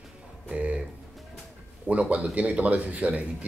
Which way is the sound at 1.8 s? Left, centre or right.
Right.